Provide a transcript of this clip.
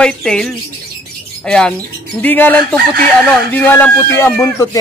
White tail. Ayan. Hindi nga lang to puti, ano, hindi nga lang puti ang buntot.